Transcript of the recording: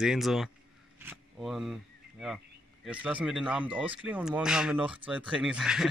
Sehen so. Und ja, jetzt lassen wir den Abend ausklingen und morgen haben wir noch zwei Trainings.